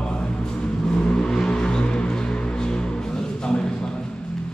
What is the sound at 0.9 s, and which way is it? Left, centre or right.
Vehicle, left.